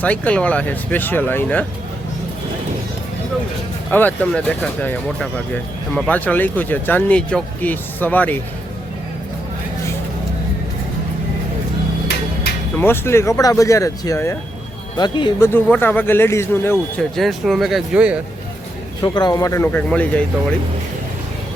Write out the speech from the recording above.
સાયકલવાળા છે સ્પેશિયલ અહીંના. અવાજ તમને દેખાશે અહીંયા મોટા ભાગે. એમાં પાછળ લખ્યું છે ચાંદની ચોક કી સવારી. મોસ્ટલી કપડા બજાર જ છે અહીંયા. બાકી બધું મોટા ભાગે લેડીઝનું ને એવું જ છે. જેન્ટ્સનું અમે કંઈક જોઈએ, છોકરાઓ માટેનું કંઈક મળી જાય તો વળી.